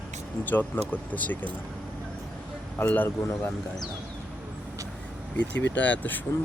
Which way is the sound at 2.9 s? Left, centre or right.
Left.